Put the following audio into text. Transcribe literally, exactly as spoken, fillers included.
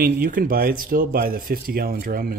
mean, you can buy it still by the fifty gallon drum, and